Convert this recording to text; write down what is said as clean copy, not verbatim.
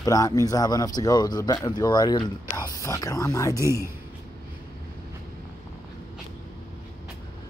But that means I have enough to go to the right here. Oh, fuck, I don't have my ID.